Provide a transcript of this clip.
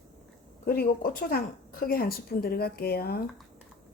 그리고 고추장 크게 한 스푼 들어갈게요.